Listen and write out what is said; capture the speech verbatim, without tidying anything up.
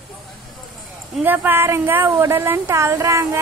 இங்க பாருங்க, உடலன்ட்டு அழுறாங்க.